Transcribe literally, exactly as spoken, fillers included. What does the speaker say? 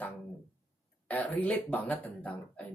eh, relate banget tentang.